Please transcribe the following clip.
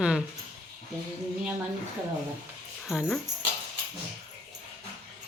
त्याचं नियमानेच करावं लागतं. हा ना.